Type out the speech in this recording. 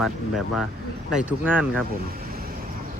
แบบว่าได้ทุกงานครับผม